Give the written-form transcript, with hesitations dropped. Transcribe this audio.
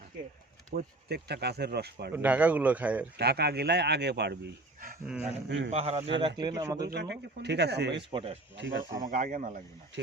প্রত্যেকটা গাছের রস পাড়বি। ঢাকাগুলো খায় আর কি। ঢাকা গেলাই আগে পারবি। পাহারা দিয়ে রাখলেন আমাদের জন্য। ঠিক আছে। আমরা স্পটে আসবো। ঠিক আছে। আমাকে আগে না লাগবে না।